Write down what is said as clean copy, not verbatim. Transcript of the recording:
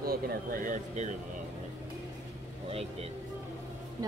Up in our front yard's bigger than that one, right? Or as big.